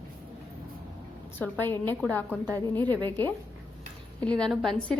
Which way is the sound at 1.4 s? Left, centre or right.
Centre.